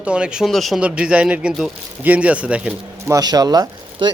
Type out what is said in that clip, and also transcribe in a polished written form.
তো অনেক সুন্দর সুন্দর ডিজাইনের কিন্তু গেঞ্জি আছে দেখেন মাশাআল্লাহ। তো।